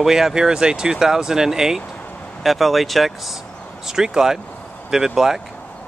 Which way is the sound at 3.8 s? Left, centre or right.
Centre.